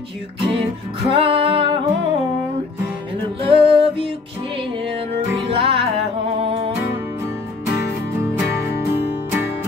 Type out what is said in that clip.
You can cry on and a love you can rely on.